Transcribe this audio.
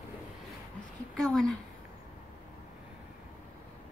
Let's keep going.